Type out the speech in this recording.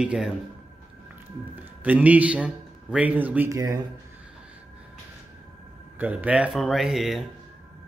Weekend. Venetian Ravens weekend. Got a bathroom right here.